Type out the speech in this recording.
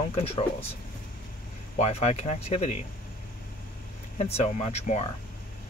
Controls, Wi-Fi connectivity, and so much more.